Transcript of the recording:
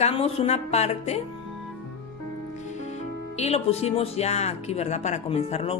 Sacamos una parte y lo pusimos ya aquí, ¿verdad? Para comenzarlo a